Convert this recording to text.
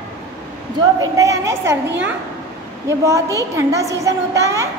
जो विंटर यानी सर्दियाँ, ये बहुत ही ठंडा सीज़न होता है।